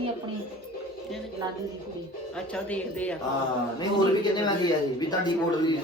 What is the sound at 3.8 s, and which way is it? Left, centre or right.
Speech, centre.